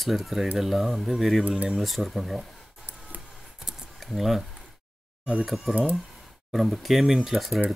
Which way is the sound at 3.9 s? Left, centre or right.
Centre.